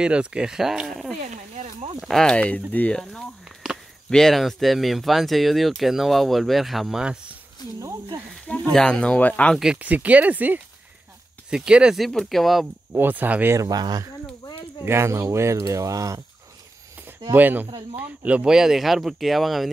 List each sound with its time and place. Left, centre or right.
0.0 s speech: centre
3.0 s speech: centre
8.7 s speech: centre
9.8 s speech: centre
12.0 s speech: centre
12.9 s speech: right
13.6 s speech: right
14.9 s speech: right
17.3 s speech: right; by 19.7 s centre